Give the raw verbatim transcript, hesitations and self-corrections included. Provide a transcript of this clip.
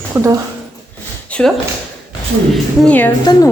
Куда? Сюда? Ні, та ну.